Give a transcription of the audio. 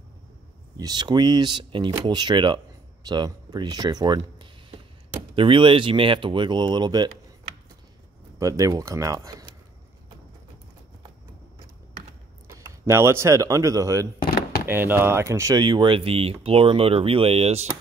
You squeeze and you pull straight up. So pretty straightforward. The relays, you may have to wiggle a little bit, but they will come out. Now let's head under the hood, and I can show you where the blower motor relay is.